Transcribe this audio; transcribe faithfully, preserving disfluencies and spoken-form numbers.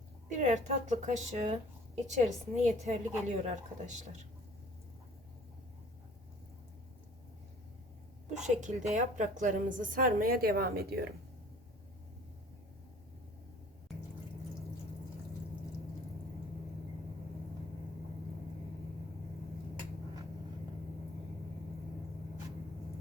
Birer tatlı kaşığı içerisine yeterli geliyor arkadaşlar. Bu şekilde yapraklarımızı sarmaya devam ediyorum.